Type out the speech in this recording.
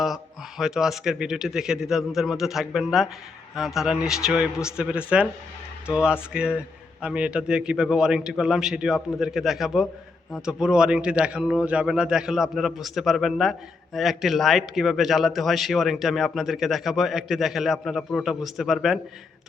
হয়তো আজকের ভিডিওটি দেখে দ্বিধাদ্বন্দ্বের মধ্যে থাকবেন না, তারা নিশ্চয়ই বুঝতে পেরেছেন। তো আজকে আমি এটা দিয়ে কিভাবে ওয়ারিংটি করলাম সেটিও আপনাদেরকে দেখাবো। তো পুরো ওয়ারিংটি দেখানো যাবে না, দেখালে আপনারা বুঝতে পারবেন না। একটি লাইট কিভাবে জ্বালাতে হয় সেই ওয়ারিংটি আমি আপনাদেরকে দেখাবো। একটি দেখালে আপনারা পুরোটা বুঝতে পারবেন।